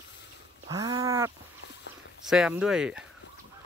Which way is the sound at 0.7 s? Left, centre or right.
Centre.